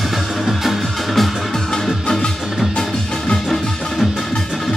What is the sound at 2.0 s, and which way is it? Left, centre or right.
Music, centre.